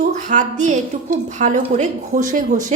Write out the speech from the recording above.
হাত দিয়ে একটু খুব ভালো করে ঘষে ঘষে।